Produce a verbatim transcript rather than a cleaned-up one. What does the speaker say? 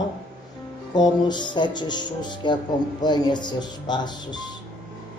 Como os sete Exus que acompanham seus passos.